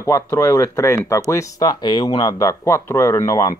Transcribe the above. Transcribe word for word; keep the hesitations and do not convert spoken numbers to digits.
quattro euro e trenta questa e una da quattro euro e novanta.